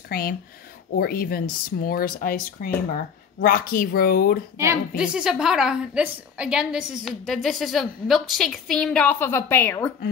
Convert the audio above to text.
Cream or even s'mores ice cream or Rocky Road. And this is about a, this again, this is a milkshake themed off of a bear.